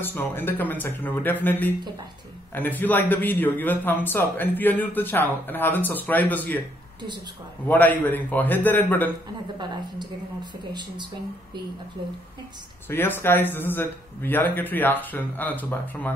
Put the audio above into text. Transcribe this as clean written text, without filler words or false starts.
Us know in the comment section. We will definitely get back to you. And if you like the video, give a thumbs up. And if you are new to the channel and haven't subscribed us yet, do subscribe. What are you waiting for? Hit the red button and hit the bell icon to get the notifications when we upload next. So yes guys, this is it. We are a Kit Reaction and it's bye from my.